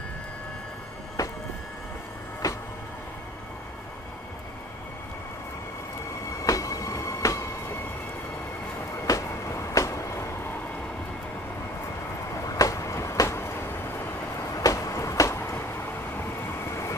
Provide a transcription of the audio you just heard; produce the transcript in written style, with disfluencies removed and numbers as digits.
(no speech)